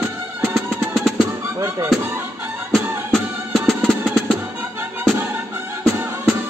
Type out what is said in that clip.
Fuerte.